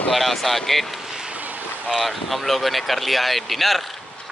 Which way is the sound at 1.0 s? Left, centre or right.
Centre.